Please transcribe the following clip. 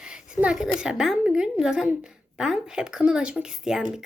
Şimdi arkadaşlar, ben bugün zaten ben hep kanal açmak isteyen bir